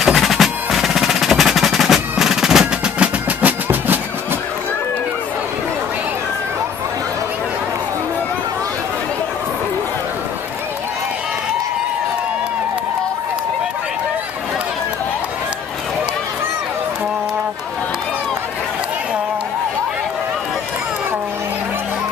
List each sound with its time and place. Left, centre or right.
0.0 s music: centre
3.3 s music: right